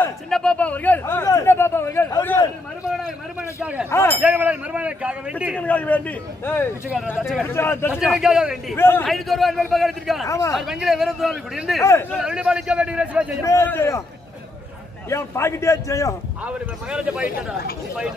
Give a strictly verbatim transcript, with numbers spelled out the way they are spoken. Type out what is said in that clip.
சின்ன பாப்பா அவர்கள் சின்ன பாப்பா அவர்கள் மருமகனாக மருமகனுக்காக ஏகமலை மருமகனுக்காக வேண்டி வேண்டி தட்சனுக்காக வேண்டி ஐநூத்தி ரூபாய் அன்பளிப்பாக அளித்திருக்கார். அவர் வங்கியிலே வீரசுவாமி குடியிருந்து அருள்பாலிக்க வேண்டுகிற சிவஜெயம். ஜெயம் என் பாக்கெட்டே ஜெயம். அவர் மகாராஜா பாயிட்டா.